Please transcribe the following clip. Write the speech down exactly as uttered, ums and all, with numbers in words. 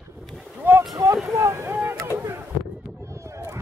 Two out, two out, two out.